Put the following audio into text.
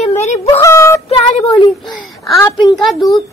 मेरी बहुत प्यारी बोली, आप इनका दूध।